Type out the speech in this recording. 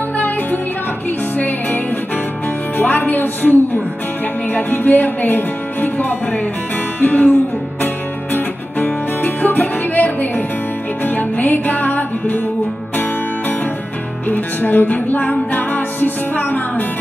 Dai tuoi occhi se guardi al su, ti annega di verde, ti copre di blu, ti copre di verde e ti annega di blu. Il cielo d'Irlanda si sfama.